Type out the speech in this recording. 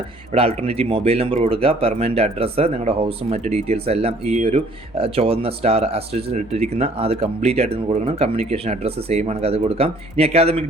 ഇവിടെ alternative mobile number കൊടുക്കുക. Permanent address, നിങ്ങളുടെ ഹൗസും മറ്റ് ഡീറ്റെയിൽസ് എല്ലാം ഈ ഒരു ചുവന്ന സ്റ്റാർ അസ്റ്ററിസ്ക് ഇട്ടിരിക്കുന്ന അത് കംപ്ലീറ്റ് ആയിട്ട് നിങ്ങൾ കൊടുക്കണം. Communication address same ആണെങ്കിൽ അത് കൊടുക്കാം. ഇനി അക്കാദമിക്.